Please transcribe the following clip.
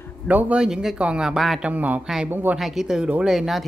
Đối với những cái con 3 trong 1, 2 4V 2 kg 4 đổ lên đó.